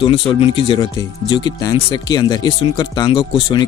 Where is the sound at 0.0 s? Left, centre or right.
Left.